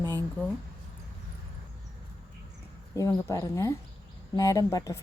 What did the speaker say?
Mango. இவங்க பாருங்கள், madam.